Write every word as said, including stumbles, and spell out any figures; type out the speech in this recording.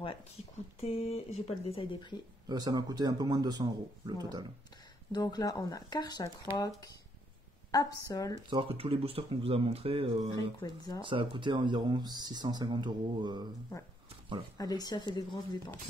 Ouais, qui coûtait, j'ai pas le détail des prix. Euh, ça m'a coûté un peu moins de deux cents euros le Voilà. total. Donc là, on a Carchacrok, Absol, Faut savoir que tous les boosters qu'on vous a montrés, euh, Rayquaza. Ça a coûté environ six cent cinquante euros. Euh, Ouais. Voilà. Alexia fait des grosses dépenses.